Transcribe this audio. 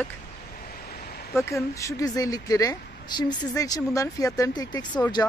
Bakın şu güzelliklere. Şimdi sizler için bunların fiyatlarını tek tek soracağım.